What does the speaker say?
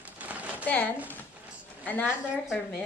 Then, another Hermes.